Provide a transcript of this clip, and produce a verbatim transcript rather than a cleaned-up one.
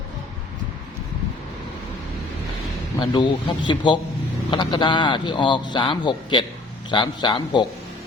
มาดูครับ สิบหก กรกฎาคมที่ออก สามหกเจ็ด สามสามหก